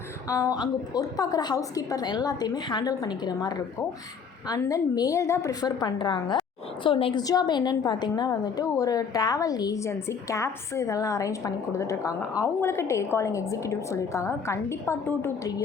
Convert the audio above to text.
அங்கே ஒர்க் பார்க்குற house keeper எல்லாத்தையுமே ஹேண்டில் பண்ணிக்கிற மாதிரி இருக்கும். அண்ட் then மேல் தான் ப்ரிஃபர் பண்ணுறாங்க. So next job என்னென்னு பார்த்தீங்கன்னா வந்துட்டு ஒரு travel agency, caps இதெல்லாம் அரேஞ்ச் பண்ணி கொடுத்துட்ருக்காங்க. அவங்களுக்கு டெலிகாலிங் எக்ஸிக்யூட்டிவ் சொல்லியிருக்காங்க. கண்டிப்பாக 2 to 3.